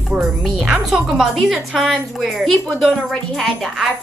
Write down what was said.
For me. I'm talking about these are times where people don't already had the